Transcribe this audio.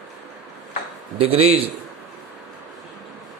Degrees.